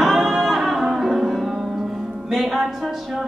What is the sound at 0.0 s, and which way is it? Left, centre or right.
Music, centre.